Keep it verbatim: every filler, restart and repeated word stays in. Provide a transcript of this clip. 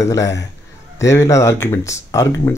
இதில் தேவையில்லாத arguments arguments.